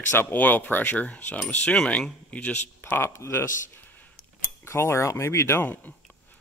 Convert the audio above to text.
Up oil pressure. So I'm assuming you just pop this collar out. Maybe you don't.